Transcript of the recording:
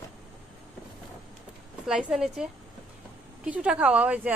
Slice এনেছে, কিছুটা খাওয়া হয়েছে।